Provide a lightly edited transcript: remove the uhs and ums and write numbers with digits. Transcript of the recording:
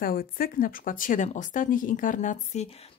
Cały cykl, na przykład 7 ostatnich inkarnacji.